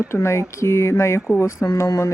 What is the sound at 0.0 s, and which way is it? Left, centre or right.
Speech, left.